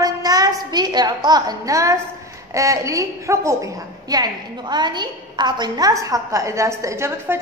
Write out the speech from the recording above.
الناس بإعطاء الناس لحقوقها، يعني أنه أني أعطي الناس حقه. إذا استأجرت فد.